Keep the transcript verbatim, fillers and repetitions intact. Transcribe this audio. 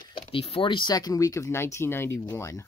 The forty-second week of nineteen ninety-one.